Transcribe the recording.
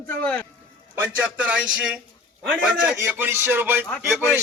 75, 80, 1900 रुपये, 1900.